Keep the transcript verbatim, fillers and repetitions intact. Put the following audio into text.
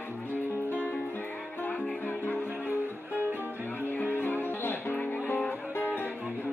Rồi.